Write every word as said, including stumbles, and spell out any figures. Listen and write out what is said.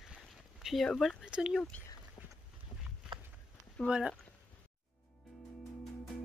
Puis euh, voilà ma tenue au pire. Voilà.